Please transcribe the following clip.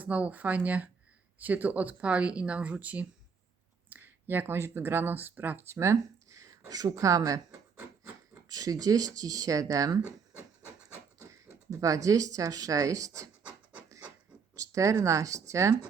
Znowu fajnie się tu odpali i nam rzuci jakąś wygraną. Sprawdźmy. Szukamy 37, 26, 14.